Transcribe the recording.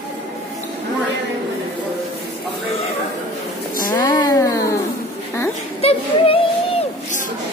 Ah. Huh? The bridge!